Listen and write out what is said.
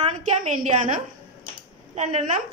കാണിക്കാൻ വേണ്ടിയാണ് രണ്ടെണ്ണം.